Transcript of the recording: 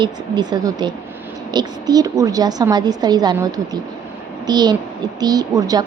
दिसत होते. एक स्थिर ऊर्जा समाधीस्थळी जाणवत होती. ती ऊर्जा.